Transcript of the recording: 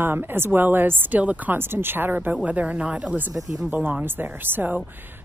As well as still the constant chatter about whether or not Elizabeth even belongs there. So